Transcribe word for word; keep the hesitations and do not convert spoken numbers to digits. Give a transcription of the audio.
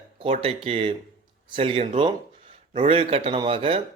கோட்டைக்கு செல்கின்றோம். நுழைவு கட்டணமாக.